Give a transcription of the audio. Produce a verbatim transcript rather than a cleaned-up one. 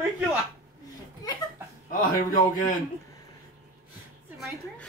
Regular. Oh, here we go again. Is it my turn?